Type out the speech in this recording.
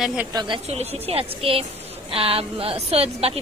Help চলে এসেছি আজকে সৈয়দ বাকি।